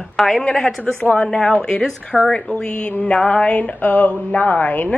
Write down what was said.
I am gonna head to the salon now. It is currently 9:09.